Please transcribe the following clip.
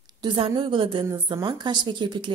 Düzenli uyguladığınız zaman kaş ve kirpikleri